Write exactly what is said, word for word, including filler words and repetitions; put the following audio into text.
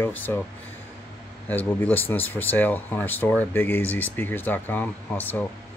So as we'll be listing this for sale on our store at big A Z speakers dot com. Also,